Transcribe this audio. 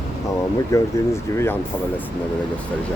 Tamam mı? Gördüğünüz gibi yan tabelasında böyle göstereceğim.